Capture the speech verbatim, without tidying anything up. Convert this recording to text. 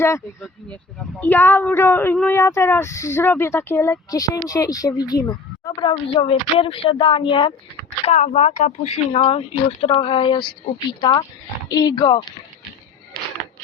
Ja, ro- no ja teraz zrobię takie lekkie cięcie i się widzimy. Dobra, widzowie, pierwsze danie, kawa, cappuccino, już trochę jest upita i go.